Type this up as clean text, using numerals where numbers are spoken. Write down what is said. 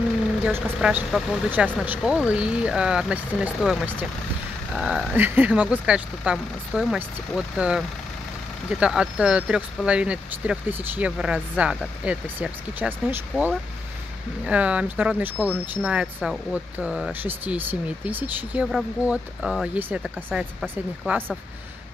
Девушка спрашивает по поводу частных школ и относительной стоимости. Могу сказать, что там стоимость где-то от 3,5-4 тысяч евро за год. Это сербские частные школы. Международные школы начинаются от 6-7 тысяч евро в год. Если это касается последних классов,